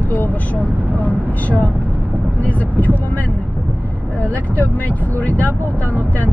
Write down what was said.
Olvasom, és nézek, hogy hova mennek. Legtöbb megy Floridába, utána.